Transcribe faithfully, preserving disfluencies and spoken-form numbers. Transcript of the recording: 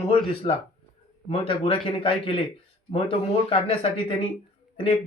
मोहोळ दिसला. मग त्या गुराख्याने काय केले, मग तो मोहोळ काढण्यासाठी त्यांनी त्यांनी एक.